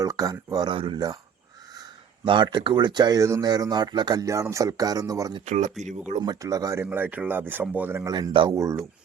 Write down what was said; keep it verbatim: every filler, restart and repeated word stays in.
കേൾക്കാൻ വേറെ ആരുമില്ല. നാട്ടിലേക്ക് വിളിച്ചാൽ ഏതു നേരം നാട്ടിലെ കല്യാണം സൽക്കാരം എന്ന് പറഞ്ഞിട്ടുള്ള പിരിവുകളും മറ്റുള്ള കാര്യങ്ങളായിട്ടുള്ള അഭിസംബോധനകളെ ഉണ്ടാവുള്ളൂ.